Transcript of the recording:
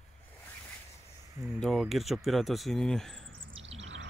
Do gircho pira to sini.